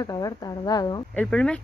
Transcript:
Que haber tardado. El problema es